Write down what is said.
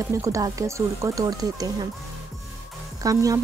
अपने खुदा के असूल को तोड़ देते हैं। कामयाब।